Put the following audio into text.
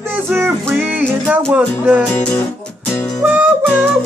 Misery, and I wonder why.